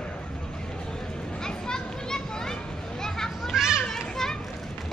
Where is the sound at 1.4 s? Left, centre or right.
Centre.